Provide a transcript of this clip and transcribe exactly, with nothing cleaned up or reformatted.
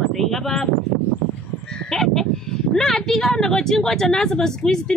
Iga baba. Natigana gochi ngocha nasaba siku hizi.